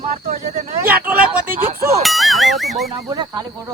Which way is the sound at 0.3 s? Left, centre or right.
Right.